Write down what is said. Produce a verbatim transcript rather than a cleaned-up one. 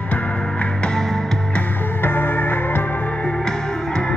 (no speech)